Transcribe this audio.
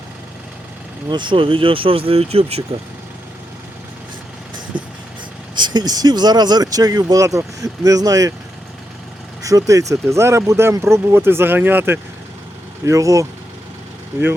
Ну що, відеошорс для ютубчика. Сів зараз речагів багато, не знає, що тицяти. Зараз будемо пробувати заганяти його.